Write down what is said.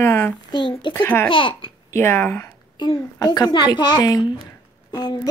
Thing. It's like a pet. Yeah. And a cupcake thing. And